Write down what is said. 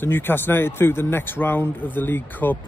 So Newcastle United through the next round of the League Cup.